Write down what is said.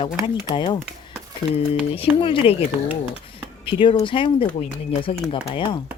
하니까요. 그 식물들에게도 비료로 사용되고 있는 녀석인가 봐요.